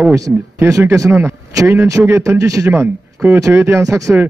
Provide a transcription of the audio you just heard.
하고 있습니다. 예수님께서는 죄인은 지옥에 던지시지만 그 죄에 대한 삯을